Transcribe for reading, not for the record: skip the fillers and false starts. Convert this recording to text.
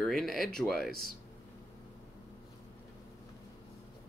In edgewise.